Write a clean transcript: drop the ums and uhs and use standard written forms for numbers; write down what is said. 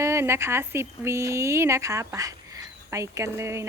นะคะ10หวีนะคะไปกันเลย